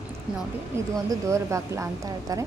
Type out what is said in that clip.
ನೋಡಿ, ಇದು ಒಂದು ದೋರ್ ಬಾಗ್ಲ ಅಂತ ಹೇಳ್ತಾರೆ.